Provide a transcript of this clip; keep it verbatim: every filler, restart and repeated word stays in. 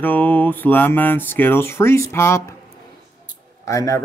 Skittles, lemon, Skittles, freeze pop. I never.